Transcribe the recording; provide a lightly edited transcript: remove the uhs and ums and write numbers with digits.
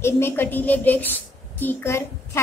इनमें कटीले वृक्ष, कीकर,